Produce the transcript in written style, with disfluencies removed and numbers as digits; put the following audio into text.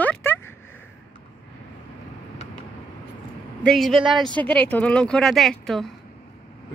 Porta? Devi svelare il segreto, non l'ho ancora detto.